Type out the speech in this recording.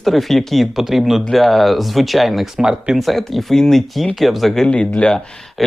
Які потрібно для звичайних смарт-пінцетів і не тільки, а взагалі для